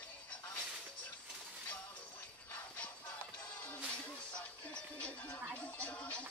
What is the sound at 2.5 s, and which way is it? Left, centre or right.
Music, left.